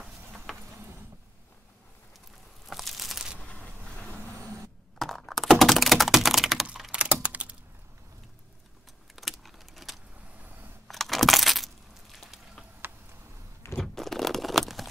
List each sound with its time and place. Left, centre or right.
2.7 s crumpling: centre
3.3 s a sound: left
4.9 s computer keyboard: centre
6.9 s typing: centre
9.1 s computer keyboard: centre
10.9 s a sound: centre
13.7 s crunch: centre